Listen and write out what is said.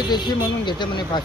देशी म्हणून घेते म्हणे फाशी.